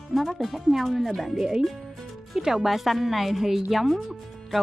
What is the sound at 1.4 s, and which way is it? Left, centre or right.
Speech, centre.